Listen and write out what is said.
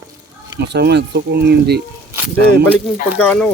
Masama ito kung hindi. Hindi, balik mo pagka ano.